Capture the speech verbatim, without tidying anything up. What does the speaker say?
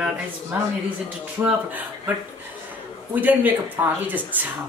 It's many reason to travel, but we don't make a plan. We just jump.